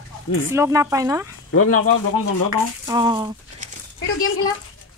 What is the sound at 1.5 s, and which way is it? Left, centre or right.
Speech, left.